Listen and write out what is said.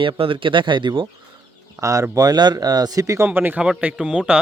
আপনাদেরকে দেখাই দিব। আর broiler CP company খাবারটা একটু মোটা।